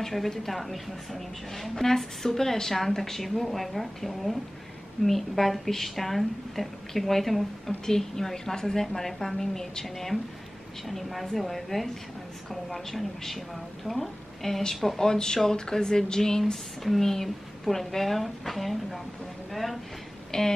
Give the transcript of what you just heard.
אוהבת את המכנסונים שלהם. מכנס סופר ישן, תקשיבו, רגע, תראו, מבד פשתן, כאילו ראיתם אותי עם המכנס הזה מלא פעמים מ-H&M, שאני מה זה אוהבת, אז כמובן שאני משאירה אותו. יש פה עוד שורט כזה ג'ינס מ Pull&Bear, כן, גם Pull&Bear.